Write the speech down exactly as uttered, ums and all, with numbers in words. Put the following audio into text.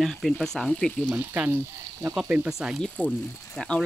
นะเป็นภาษาอังกฤษอยู่เหมือนกัน แล้วก็เป็นภาษาญี่ปุ่น แต่เอา